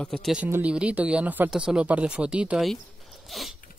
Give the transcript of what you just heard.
Los que estoy haciendo el librito, que ya nos falta solo un par de fotitos ahí.